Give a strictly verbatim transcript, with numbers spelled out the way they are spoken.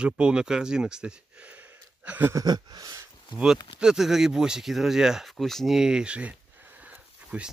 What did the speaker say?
Уже полная корзина, кстати. Вот это грибосики, друзья, вкуснейшие. Вкуснейшие.